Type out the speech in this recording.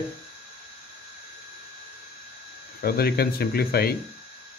Further you can simplify.